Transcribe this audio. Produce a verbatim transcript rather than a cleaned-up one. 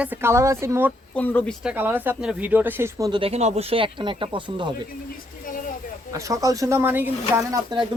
Colour আছে মোট পনেরো বিশটা কালার আছে। আপনারা ভিডিওটা শেষ পর্যন্ত দেখেন, অবশ্যই একটা না একটা পছন্দ হবে। আর সকাল সন্ধ্যা মানেই কিন্তু জানেন আপনারা একদম।